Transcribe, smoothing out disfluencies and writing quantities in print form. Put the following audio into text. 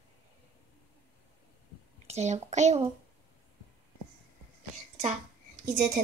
기다려볼까요? 자, 이제.